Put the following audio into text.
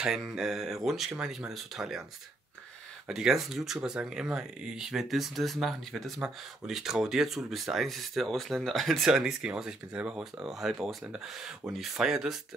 Kein ironisch gemeint, ich meine das total ernst. Weil die ganzen YouTuber sagen immer, ich werde das und das machen, ich werde das machen. Und ich traue dir zu, du bist der einzige Ausländer, Alter, nichts gegen Ausländer, ich bin selber halb Ausländer. Und ich feiere das.